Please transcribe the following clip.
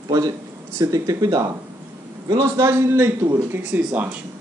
Você tem que ter cuidado. Velocidade de leitura, o que que vocês acham?